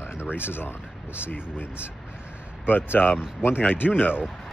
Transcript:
And the race is on. We'll see who wins. But one thing I do know